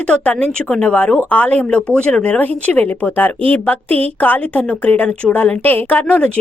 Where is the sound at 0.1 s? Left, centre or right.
Centre.